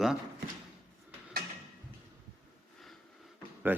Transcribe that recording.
Və